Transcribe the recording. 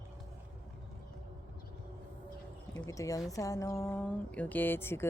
여기도 연산홍, 요게 지금.